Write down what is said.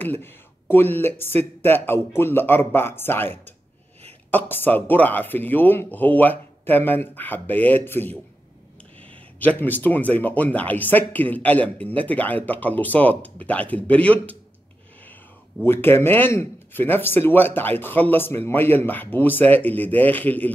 كل 6 أو كل 4 ساعات. أقصى جرعة في اليوم هو 8 حبايات في اليوم. جاكمستون زي ما قلنا هيسكن الألم الناتج عن التقلصات بتاعة ال period، وكمان في نفس الوقت هيتخلص من المية المحبوسة اللي داخل.